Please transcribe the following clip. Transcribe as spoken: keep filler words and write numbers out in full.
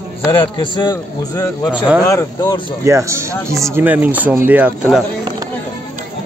Zaryadkasi o'zi вообще darida arzon. Yaxshi, ikki yuz yigirma ming so'm deyaptilar.